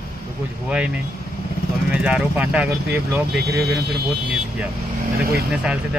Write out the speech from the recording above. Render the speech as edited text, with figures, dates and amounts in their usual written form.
तो कुछ हुआ ही नहीं। तो अभी मैं जा रहा हूँ पांडा, अगर तू ये ब्लॉग देख रही होगी ना, तूने बहुत मिस किया। मेरे को इतने साल से।